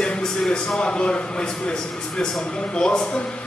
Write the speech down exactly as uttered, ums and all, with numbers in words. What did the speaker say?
De seleção agora com uma expressão composta.